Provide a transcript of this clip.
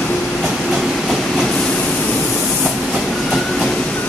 (no speech)